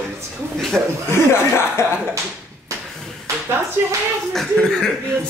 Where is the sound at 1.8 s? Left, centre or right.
Left.